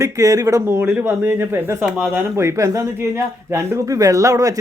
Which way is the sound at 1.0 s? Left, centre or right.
Right.